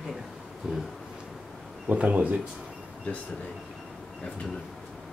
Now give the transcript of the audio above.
Yeah. What time was it? Yesterday afternoon.